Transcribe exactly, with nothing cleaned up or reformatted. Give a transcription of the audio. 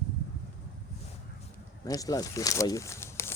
Знайшла всю свою.